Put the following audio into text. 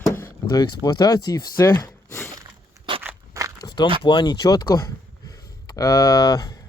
До експлуатації все в тому плані чітко.